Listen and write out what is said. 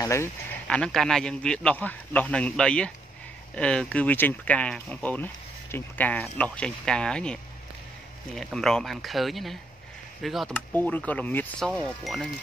ឥឡូវអាហ្នឹងកាលណាយើងវាដុះនឹងដីគឺវាចេញផ្កាបងប្អូនណាចេញផ្កាដុះចេញផ្កាហើយនេះកម្របានឃើញណាឬក៏ទំពូឬក៏ល្មៀតសពួកហ្នឹង។